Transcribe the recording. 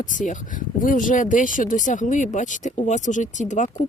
Ви вже дещо досягли, бачите, у вас уже ті два кубки.